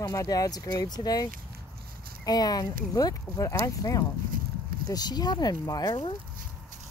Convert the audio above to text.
On my dad's grave today, and look what I found. Does she have an admirer?